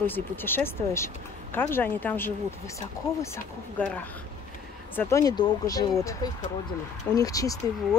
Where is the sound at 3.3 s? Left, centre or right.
Centre.